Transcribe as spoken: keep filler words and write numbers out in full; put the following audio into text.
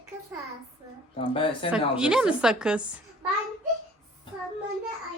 Kasası. Tamam, ben sen ne alacaksın? Sak- Yine mi sakız? Ben de sana ne?